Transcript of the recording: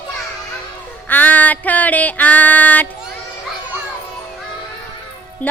આઠડે આઠ.